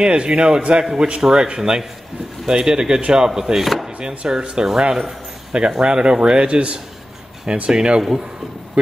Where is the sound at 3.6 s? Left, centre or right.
Centre.